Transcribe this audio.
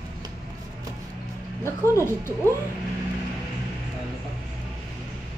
Lakaw na dito, oh. Ano pa?